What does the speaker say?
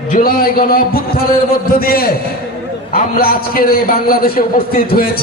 জুলাই গণ অভ্যুত্থানের মধ্য দিয়ে আমরা আজকের এই বাংলাদেশে উপস্থিত হয়েছি।